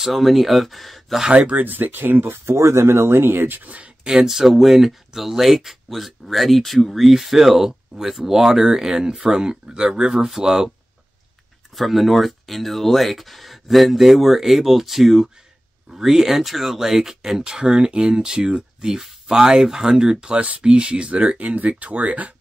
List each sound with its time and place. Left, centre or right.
0.0 s speech: centre
1.3 s speech: right
1.6 s speech: right
2.4 s speech: right
3.6 s speech: right
4.2 s speech: centre
11.7 s speech: centre; by 22.3 s right